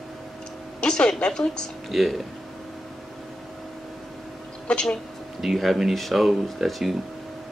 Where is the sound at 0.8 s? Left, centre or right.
Centre.